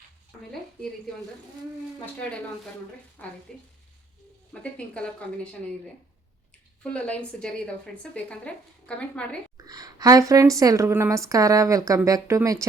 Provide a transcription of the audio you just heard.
ಆಮೇಲೆ ಈ ರೀತಿ ಒಂದು ಮಸ್ಟರ್ಡ್ ಎಲ್ಲೋ ಅಂತಾರೆ ನೋಡ್ರಿ, ಆ ರೀತಿ. ಮತ್ತು pink colour combination ಇದೆ. ಫುಲ್ ಲೈನ್ಸ್ ಜರಿ ಇದಾವೆ ಫ್ರೆಂಡ್ಸ್. ಬೇಕಂದರೆ ಕಮೆಂಟ್ ಮಾಡಿರಿ. ಹಾಯ್ ಫ್ರೆಂಡ್ಸ್, ಎಲ್ರಿಗೂ ನಮಸ್ಕಾರ. Welcome back to my.